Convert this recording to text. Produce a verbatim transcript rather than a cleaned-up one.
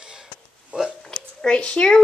Right here.